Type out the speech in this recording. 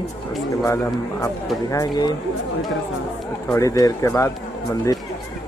उसके बाद हम आपको दिखाएंगे थोड़ी देर के बाद मंदिर।